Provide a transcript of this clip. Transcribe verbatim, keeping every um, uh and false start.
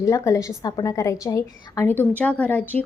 कलश स्थापना करायची आहे आणि तुमच्या घरात जी.